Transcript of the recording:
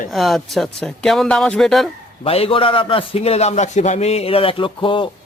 আচ্ছা আচ্ছা, কেমন দাম আসবে এটার? ভাই এগোড়ার আপনার সিঙ্গেলের দাম রাখছি ভাই আমি এটার 1 লক্ষ।